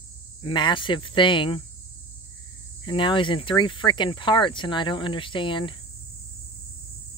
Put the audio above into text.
Massive thing. And now he's in three freaking parts and I don't understand.